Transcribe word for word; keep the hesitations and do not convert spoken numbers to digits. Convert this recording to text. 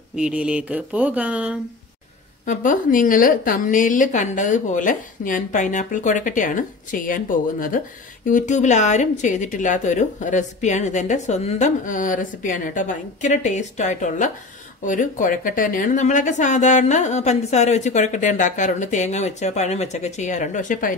വീഡിയോയിലേക്ക് പോകാം. അപ്പോൾ നിങ്ങൾ തംബ്നെയിലിൽ കണ്ടതുപോലെ ഞാൻ പൈനാപ്പിൾ കൊഴക്കട്ടയാണ് ചെയ്യാൻ പോകുന്നത്. യൂട്യൂബിൽ ആരും ചെയ്തിട്ടില്ലാത്തൊരു റെസിപ്പിയാണ്. ഇതെന്റെ സ്വന്തം റെസിപ്പിയാണ് കേട്ടോ. ഭയങ്കര ടേസ്റ്റ് ആയിട്ടുള്ള ഒരു കുഴക്കട്ട തന്നെയാണ്. നമ്മളൊക്കെ സാധാരണ പഞ്ചസാര വെച്ച് കുഴക്കട്ട ഉണ്ടാക്കാറുണ്ട്, തേങ്ങ വെച്ചോ പഴം വെച്ചൊക്കെ ചെയ്യാറുണ്ട്. പക്ഷെ.